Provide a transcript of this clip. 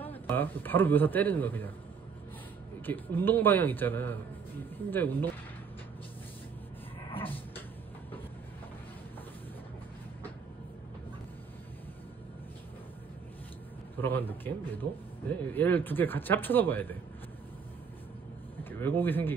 바로 묘사 때리는 거야 그냥. 이렇게 운동 방향 있잖아. 이 흰자의 운동. 돌아가는 느낌 얘도. 네? 얘를 두 개 같이 합쳐서 봐야 돼. 이렇게 왜곡이 생기게.